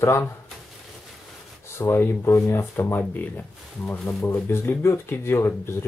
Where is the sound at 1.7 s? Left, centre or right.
Left.